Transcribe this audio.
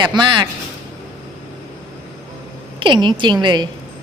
บมาก เก่งจริง ๆ เลย